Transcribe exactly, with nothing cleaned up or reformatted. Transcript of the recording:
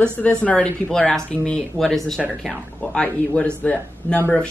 List of this, and already people are asking me, what is the shutter count? Well, that is, what is the number of